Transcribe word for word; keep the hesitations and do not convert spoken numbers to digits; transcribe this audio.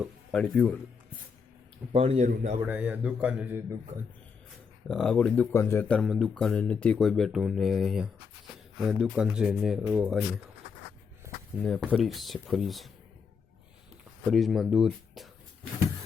પાણી પીવાનું પાણી ને આપણે અહીંયા દુકાને છે, દુકાન આપણી દુકાન છે. અત્યારમાં દુકાને નથી કોઈ બેઠું ને અહીંયા દુકાન છે ને ઓ અહીંયા ને ફ્રીજ છે, ફ્રીજ, ફ્રીજમાં દૂધ.